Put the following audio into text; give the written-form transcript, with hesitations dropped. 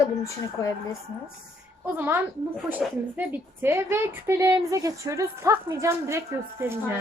Bunun içine koyabilirsiniz. O zaman bu poşetimiz de bitti ve küpelerimize geçiyoruz. Takmayacağım, direkt göstereceğim.